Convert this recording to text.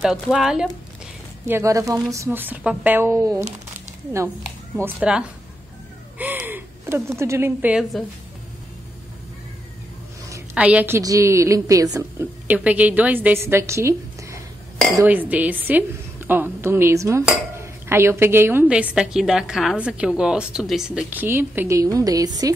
Papel toalha. E agora vamos mostrar papel... Não, mostrar produto de limpeza. Aí aqui de limpeza, eu peguei dois desse daqui, dois desse, ó, do mesmo. Aí eu peguei um desse daqui da casa, que eu gosto desse daqui, peguei um desse.